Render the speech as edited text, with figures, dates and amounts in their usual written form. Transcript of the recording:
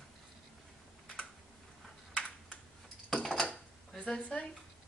What does that say?